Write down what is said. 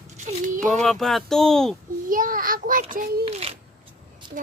Iya. Bawa batu. Iya, aku aja ini.